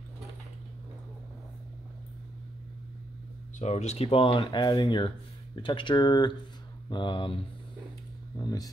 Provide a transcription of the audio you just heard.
So just keep on adding your texture. Let me see.